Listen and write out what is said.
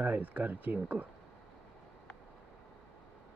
Картинку.